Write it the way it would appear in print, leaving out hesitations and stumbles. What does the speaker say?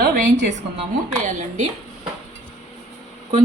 వేయించేసుకుందాము. వేయాలండి.